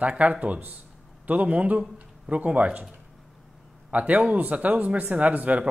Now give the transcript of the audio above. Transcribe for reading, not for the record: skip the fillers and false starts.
Tacar todos. Todo mundo pro combate. Até os mercenários vieram pra